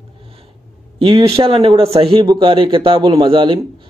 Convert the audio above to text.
ఈ విషయాలన్నీ కూడా సహీ బుఖారీ కితాబుల్ మజాలిం.